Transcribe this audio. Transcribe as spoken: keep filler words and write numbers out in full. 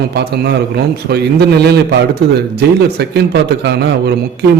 பார்த்துன்னு தான் இருக்கிறோம். ஸோ இந்த நிலையில் இப்போ அடுத்தது ஜெயிலர் செகண்ட் பார்ட்டுக்கான ஒரு முக்கிய.